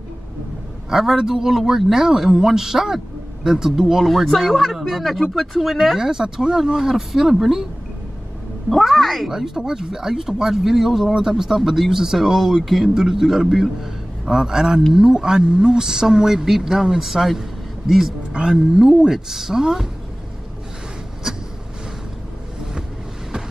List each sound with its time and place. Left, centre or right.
0.8 s speech: centre
5.9 s speech: centre
8.6 s speech: centre
9.3 s a man's voice: centre
18.3 s speech: centre